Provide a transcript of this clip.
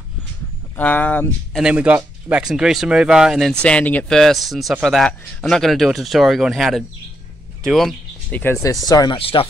And then we got wax and grease remover, and then sanding it first and stuff like that. I'm not going to do a tutorial on how to do them because there's so much stuff.